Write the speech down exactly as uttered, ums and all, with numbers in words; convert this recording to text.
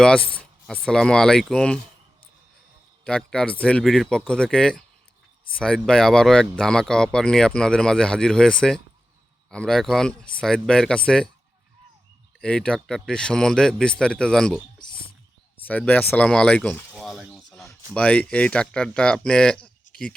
আস আসসালামু আলাইকুম। Tractor sell বিডির পক্ষ থেকে সাইদ ভাই আবারও এক ধামাকা অফার নিয়ে আপনাদের মাঝে হাজির হয়েছে। আমরা এখন সাইদ ভাইয়ের কাছে এই ট্রাক্টরটির সম্বন্ধে বিস্তারিত জানব। সাইদ ভাই, আসসালামু আলাইকুম। ওয়ালাইকুম আসসালাম। ভাই, এই ট্রাক্টরটা আপনি কি?